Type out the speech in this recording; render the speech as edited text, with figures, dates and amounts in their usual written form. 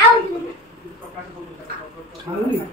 ଖାଉନି।